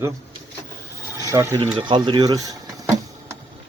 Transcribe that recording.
Şartelimizi kaldırıyoruz.